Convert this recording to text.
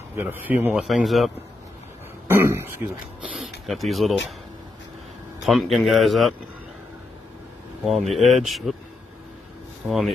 Got a few more things up. Excuse me. Got these little pumpkin guys up along the edge. Oop. Along the